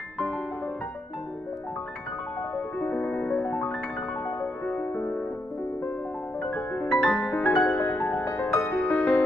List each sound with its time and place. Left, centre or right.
2.5 s music: left
6.4 s music: centre
7.7 s music: left